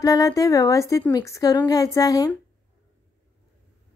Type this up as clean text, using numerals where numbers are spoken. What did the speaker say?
आपल्याला ते व्यवस्थित मिक्स करून घ्यायचं आहे.